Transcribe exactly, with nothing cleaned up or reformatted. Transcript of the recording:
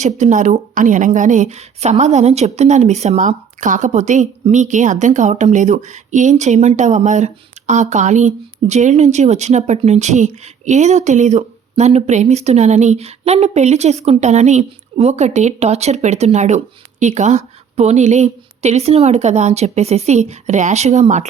చెప్తున్నారు అని అనగానే సమాధానం చెప్తున్నాను మిస్సమ్మ, కాకపోతే మీకే అర్థం కావటం లేదు. ఏం చేయమంటావు అమర్, ఆ కాళీ జైలు నుంచి వచ్చినప్పటి నుంచి ఏదో తెలీదు, నన్ను ప్రేమిస్తున్నానని, నన్ను పెళ్లి చేసుకుంటానని ఒకటే టార్చర్ పెడుతున్నాడు. ఇక పోనీలే తెలిసినవాడు కదా అని చెప్పేసేసి ర్యాష్గా మాట్లా.